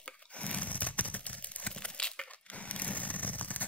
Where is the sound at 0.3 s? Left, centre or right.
Left.